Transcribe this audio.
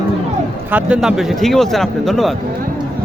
খাদ্যের দাম বেশি, ঠিকই বলছেন আপনি, ধন্যবাদ।